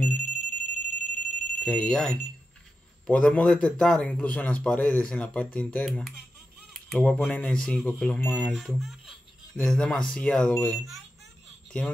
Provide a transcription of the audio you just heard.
Que hay. Podemos detectar incluso en las paredes, en la parte interna. Lo voy a poner en el 5, que es lo más alto. Es demasiado, ve. Tiene.